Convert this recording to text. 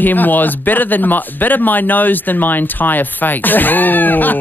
Him was better my nose than my entire face.